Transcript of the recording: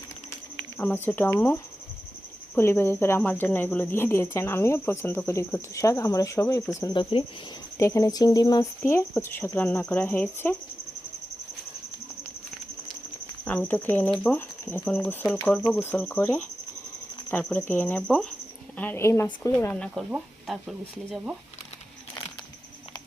আমার ছোটো আম্মু পলিব্যাগে করে আমার জন্য এগুলো দিয়ে দিয়েছেন। আমিও পছন্দ করি কচু শাক, আমরা সবাই পছন্দ করি। তো এখানে চিংড়ি মাছ দিয়ে কচু শাক রান্না করা হয়েছে। আমি তো খেয়ে নেব, এখন গোসল করব, গোসল করে তারপরে খেয়ে নেব। আর এই মাছগুলো রান্না করব, তারপর গোসলে যাব।